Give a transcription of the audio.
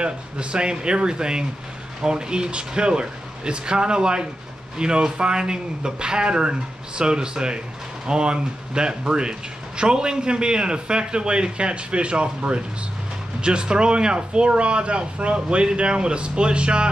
The same everything on each pillar. It's kind of like, you know, finding the pattern, so to say, on that bridge. Trolling can be an effective way to catch fish off bridges. Just throwing out 4 rods out front, weighted down with a split shot.